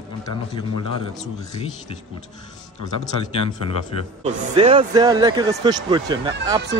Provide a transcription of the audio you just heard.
Und dann noch die Remoulade dazu, richtig gut. Also da bezahle ich gern 5er für. Sehr, sehr leckeres Fischbrötchen. Eine absolute